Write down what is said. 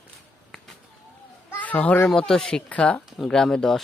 শহরের মতো শিক্ষা গ্রামে দেওয়া।